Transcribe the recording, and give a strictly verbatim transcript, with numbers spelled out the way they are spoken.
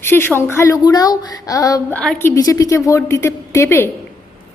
সেই সংখ্যালঘুরাও আর কি বিজেপিকে ভোট দিতে দেবে?